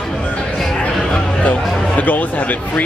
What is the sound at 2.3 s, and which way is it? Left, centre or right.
Speech, left.